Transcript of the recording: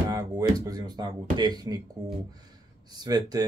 Snagu, eksplozivnu snagu, tehniku, sve te.